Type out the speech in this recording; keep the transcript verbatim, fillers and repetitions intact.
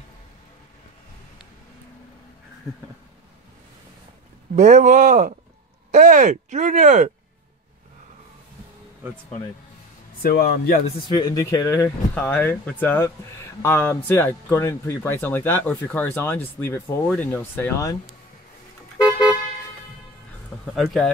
Beba! Hey, Junior! That's funny. So, um, yeah, this is for your indicator. Hi, what's up? Um, so yeah, go ahead and put your brights on like that, or if your car is on, just leave it forward and it'll stay on. Okay.